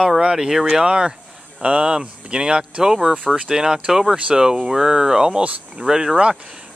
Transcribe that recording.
Alrighty, here we are. Beginning October, first day in October, so we're almost ready to rock.